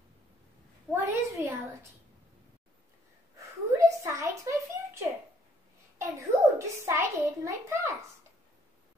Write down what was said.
What is reality? Who decides my future? And who decided my past?